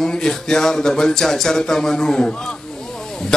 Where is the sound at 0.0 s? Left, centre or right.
Centre.